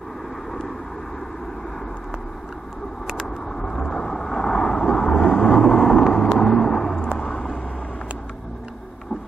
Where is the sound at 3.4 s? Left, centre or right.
Centre.